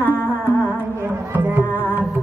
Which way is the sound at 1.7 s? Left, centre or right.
Left.